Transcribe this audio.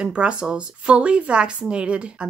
In Brussels, fully vaccinated.